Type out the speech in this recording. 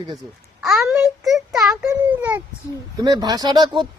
শিখেছো? আমি তো টাকা নিয়ে যাচ্ছি। তুমি ভাষাটা।